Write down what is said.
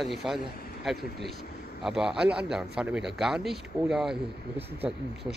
Sie fahren halbstündlich. Aber alle anderen fahren entweder gar nicht oder höchstens zur.